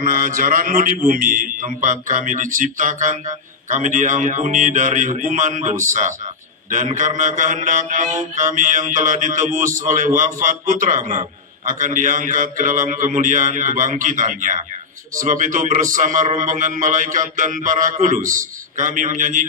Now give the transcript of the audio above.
Ajaran-Mu di bumi, tempat kami diciptakan, kami diampuni dari hukuman dosa. Dan karena kehendak-Mu, kami yang telah ditebus oleh wafat Putra-Mu akan diangkat ke dalam kemuliaan kebangkitan-Nya. Sebab itu bersama rombongan malaikat dan para kudus, kami menyanyikan.